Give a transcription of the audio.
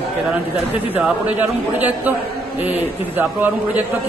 Que garantizar que si se va a apoyar un proyecto, que si se va a aprobar un proyecto aquí.